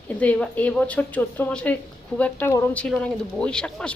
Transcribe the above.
কিন্তু এবছর চৈত্র মাসে খুব একটা গরম ছিল না, কিন্তু বৈশাখ মাস।